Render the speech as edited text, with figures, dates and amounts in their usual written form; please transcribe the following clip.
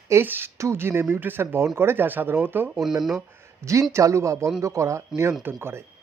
H2 জিনে mutation বহন করে, যা সাধারণত অন্যান্য জিন চালু বা বন্ধ করা নিয়ন্ত্রণ করে।